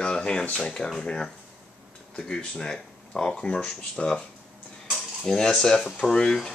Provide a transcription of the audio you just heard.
Got a hand sink over here, the gooseneck, all commercial stuff. NSF approved.